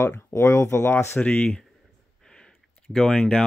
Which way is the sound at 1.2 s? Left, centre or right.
Left.